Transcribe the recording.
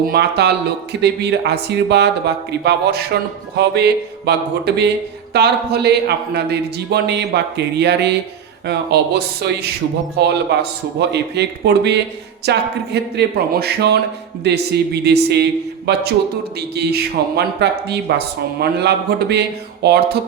মাতা লক্ষ্মী দেবীর আশীর্বাদ বা কৃপাবর্ষণ হবে বা ঘটবে। তার ফলে আপনাদের জীবনে বা কেরিয়ারে অবশ্যই শুভ ফল বা শুভ এফেক্ট পড়বে। চাকরির ক্ষেত্রে প্রমোশন, দেশে বিদেশে বা চতুর্দিকে সম্মান প্রাপ্তি বা সম্মান লাভ ঘটবে। অর্থ।